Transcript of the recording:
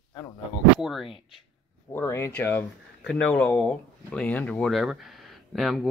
I don't know, a quarter inch of canola oil blend or whatever. Now I'm